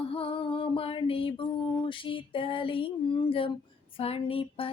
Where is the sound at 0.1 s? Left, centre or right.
Left.